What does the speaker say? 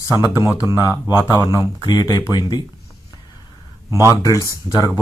సన్నద్ధమవుతున్న వాతావరణం క్రియేట్ అయిపోయింది. మాక్ డ్రిల్స్.